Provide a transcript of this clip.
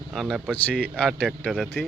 અને પછી આ ટ્રેક્ટરેથી.